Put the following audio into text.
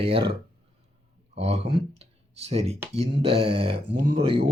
பெயர் ஆகும். சரி, இந்த முன்னுரையோடு.